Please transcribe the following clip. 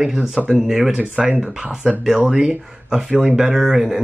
Because it's something new. It's exciting, the possibility of feeling better and